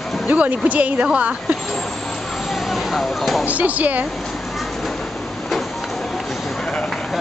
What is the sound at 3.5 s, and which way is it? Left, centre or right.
Speech, right.